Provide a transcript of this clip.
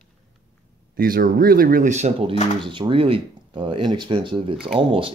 These are really, really simple to use. It's really inexpensive. It's almost